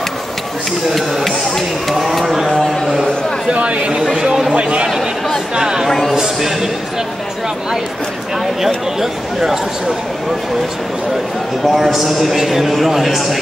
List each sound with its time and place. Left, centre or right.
1.2 s speech: centre
2.0 s a sound: centre
2.6 s a sound: centre
3.5 s speech: right
4.1 s a sound: centre
4.5 s speech: right
4.8 s chatter: centre
5.5 s speech: centre
5.9 s speech: centre
6.1 s speech: centre
8.5 s speech: centre
11.7 s a man's voice: centre